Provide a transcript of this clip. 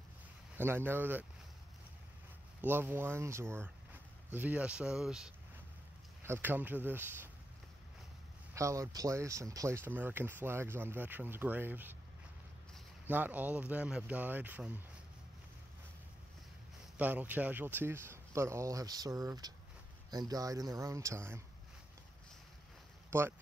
And I know that loved ones or VSOs have come to this hallowed place and placed American flags on veterans' graves. Not all of them have died from battle casualties, but all have served and died in their own time. But